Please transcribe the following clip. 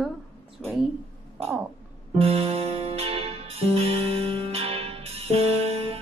3, 4.